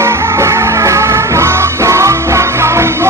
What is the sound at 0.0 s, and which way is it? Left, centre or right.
Music, right.